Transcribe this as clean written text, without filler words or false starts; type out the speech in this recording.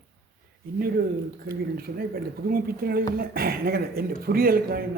இன்னொரு கேள்வி என்னன்னு சொன்னால், இப்போ இந்த புதுமை பித்தர்களில் எனக்கு அந்த என் புரிதலுக்காக.